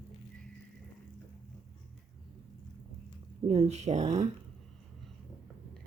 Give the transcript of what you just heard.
Yun siya.